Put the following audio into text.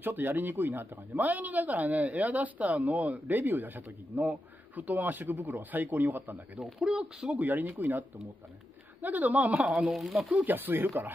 ちょっとやりにくいなって感じ。前にだからね、エアダスターのレビュー出した時の布団圧縮袋は最高に良かったんだけど、これはすごくやりにくいなって思ったね。だけどまあまあ、空気は吸えるから。